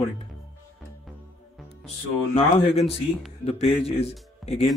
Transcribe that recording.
It. So now you can see the page is again